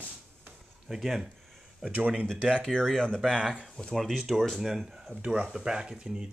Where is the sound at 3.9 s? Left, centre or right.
Centre.